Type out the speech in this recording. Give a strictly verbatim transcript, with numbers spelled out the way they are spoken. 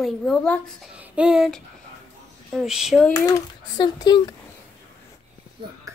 Playing Roblox, and I'm gonna show you something. Look.